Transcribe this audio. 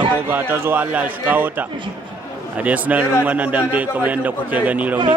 Ko ga ta zo, Allah shi kawo ta. A dai sinarin wannan dambe, kamar yadda kuke gani, rauni.